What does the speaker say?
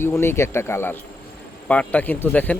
Unique একটা colour. পাড়টা কিন্তু দেখেন।